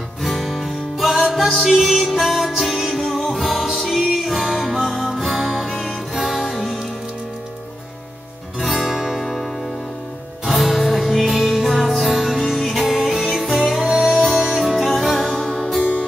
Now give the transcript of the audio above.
私たちの星を守りたい。朝日が水平線から。